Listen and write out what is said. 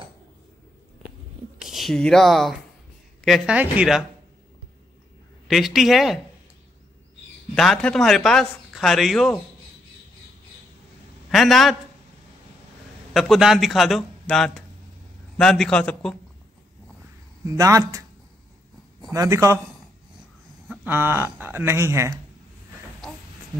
खीरा कैसा है? खीरा टेस्टी है। दांत है तुम्हारे पास? खा रही हो? हैं दांत? सबको दांत दिखा दो, दांत, दांत दिखाओ सबको, दांत, दांत दिखाओ। नहीं है।